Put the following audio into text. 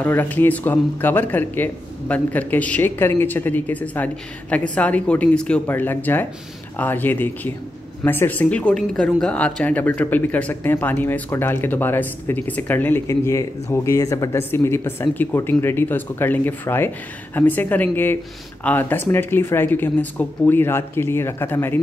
रख लिए, इसको हम कवर करके बंद करके शेक करेंगे अच्छे तरीके से सारी, ताकि सारी कोटिंग इसके ऊपर लग जाए। और ये देखिए, मैं सिर्फ सिंगल कोटिंग ही करूँगा, आप चाहें डबल ट्रिपल भी कर सकते हैं। पानी में इसको डाल के दोबारा इस तरीके से कर लें, लेकिन ये हो गई है ज़बरदस्ती मेरी पसंद की कोटिंग रेडी। तो इसको कर लेंगे फ्राई। हम इसे करेंगे 10 मिनट के लिए फ्राई, क्योंकि हमने इसको पूरी रात के लिए रखा था मैरिनेट।